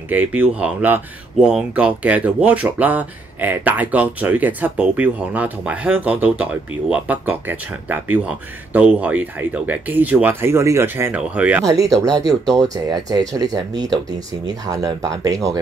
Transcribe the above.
記錶行啦、旺角嘅 The Wardrobe 啦、大角咀嘅七寶錶行啦，同埋香港島代表啊北角嘅長達錶行都可以睇到嘅。記住話睇過呢個 channel 去啊！咁喺呢度咧都要多謝啊，借出呢隻 Mido 電視面限量版俾我嘅。